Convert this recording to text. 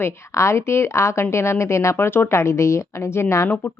આ રીતે આ કન્ટેનરને તેના પર ચોંટાડી દઈએ અને જે નાનું પુઠ્ઠું.